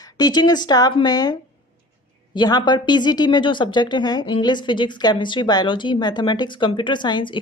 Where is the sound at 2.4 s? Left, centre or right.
Centre.